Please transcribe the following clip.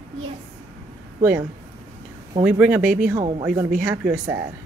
Yes. William, when we bring a baby home, are you going to be happy or sad?